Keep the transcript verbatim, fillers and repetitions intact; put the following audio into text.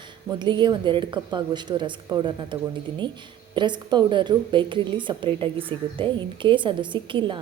ಮೊದಲಿಗೆ ಒಂದೆರಡು ಕಪ್ ಆಗುವಷ್ಟು ರಸ್ಕ್ ಪೌಡರ್ನ ತೊಗೊಂಡಿದ್ದೀನಿ. ರಸ್ಕ್ ಪೌಡರು ಬೇಕ್ರಿಲಿ ಸಪ್ರೇಟಾಗಿ ಸಿಗುತ್ತೆ. ಇನ್ ಕೇಸ್ ಅದು ಸಿಕ್ಕಿಲ್ಲ.